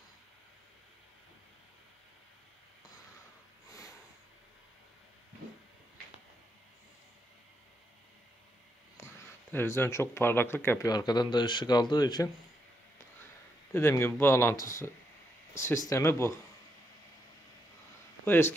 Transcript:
Televizyon çok parlaklık yapıyor. Arkadan da ışık aldığı için. Dediğim gibi bağlantısı sistemi bu. Bu eski.